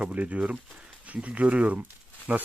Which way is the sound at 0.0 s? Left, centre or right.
Right.